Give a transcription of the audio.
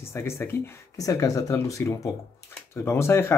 Esta que está aquí, que se alcanza a traslucir un poco. Entonces vamos a dejar.